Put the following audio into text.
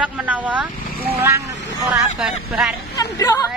Menawa ngulang ora barbar. Ngendhog.